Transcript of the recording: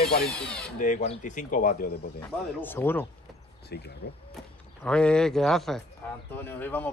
De 45 vatios de potencia. Va de lujo. ¿Seguro? Sí, claro. Oye, ¿qué haces? Antonio, hoy vamos.